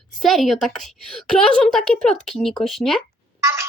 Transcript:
Serio, tak krążą takie plotki, Nikoś, nie? Tak.